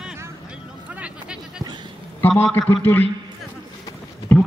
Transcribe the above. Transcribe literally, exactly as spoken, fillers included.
Kamakya Kuntuli.